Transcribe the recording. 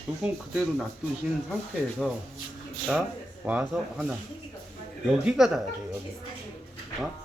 요건 그대로 놔두신 상태에서 자, 와서 하나, 여기가 닿아야 돼, 여기. 어?